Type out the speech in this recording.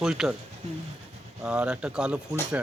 Sweater আর একটা কালো full pant.